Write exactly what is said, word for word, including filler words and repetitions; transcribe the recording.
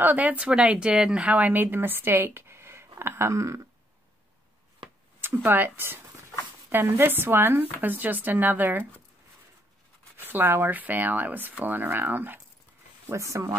Oh, that's what I did and how I made the mistake. Um, but then this one was just another flower fail. I was fooling around with some